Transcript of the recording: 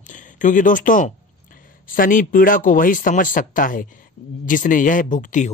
क्योंकि दोस्तों, शनि पीड़ा को वही समझ सकता है जिसने यह भुगती हो।